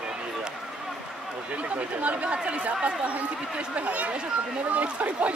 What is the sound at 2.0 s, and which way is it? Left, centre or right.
Speech, right.